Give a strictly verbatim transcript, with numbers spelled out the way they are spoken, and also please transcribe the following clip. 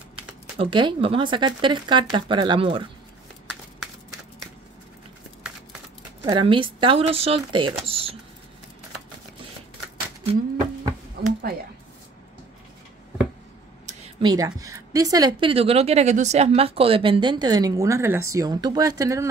¿Ok? Vamos a sacar tres cartas para el amor. Para mis tauros solteros. Mm, vamos para allá. Mira, dice el espíritu que no quiere que tú seas más codependiente de ninguna relación. Tú puedes tener una